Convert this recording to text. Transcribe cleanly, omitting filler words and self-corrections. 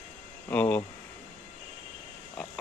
Oo.